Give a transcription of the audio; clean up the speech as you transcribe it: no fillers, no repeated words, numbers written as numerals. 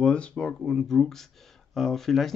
Wolfsburg und Brooks vielleicht.